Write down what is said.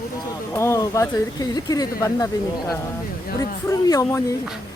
맞아. 이렇게라도 만나뵈니까. 우리 푸름이 어머니.